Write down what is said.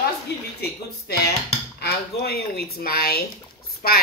Just give it a good stir and go in with my spice.